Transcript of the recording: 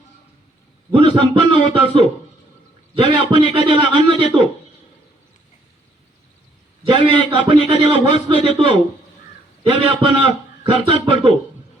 गुणसंपन्न होत असतो. ज्यावेळी आपण एखाद्याला अन्न देतो, ज्यावेळी आपण एखाद्याला वस्त्र देतो, त्यावेळी आपण खर्चात पडतो.